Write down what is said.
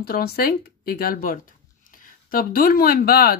35 égale برضو. طب دول moins بعض.